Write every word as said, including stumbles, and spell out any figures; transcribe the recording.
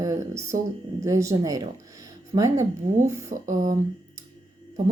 Sol de Janeiro. В мене був,